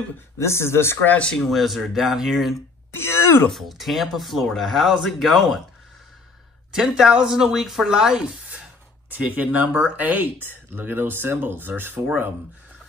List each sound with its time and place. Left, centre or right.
0.4 s speech: left
1.0 s speech: left
1.5 s speech: centre
2.9 s speech: left
3.4 s speech: centre
6.7 s speech: centre
9.1 s speech: right